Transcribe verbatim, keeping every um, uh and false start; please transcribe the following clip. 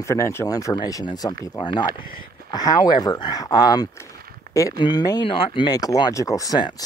Confidential information and some people are not. However, um, it may not make logical sense.